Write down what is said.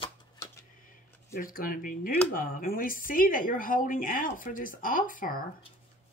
There's going to be new love. And we see that you're holding out for this offer.